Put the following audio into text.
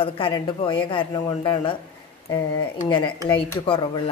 അത് കരണ്ട് പോയ കാരണം കൊണ്ടാണ് ഇങ്ങനെ ലൈറ്റ് കുറവുള്ള.